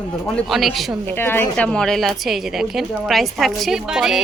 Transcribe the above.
অনেক সুন্দর। এটা আরেকটা মডেল আছে, এই যে দেখেন, প্রাইস থাকছে।